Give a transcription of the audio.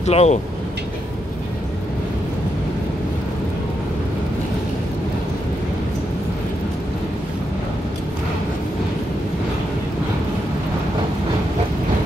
طلعوا.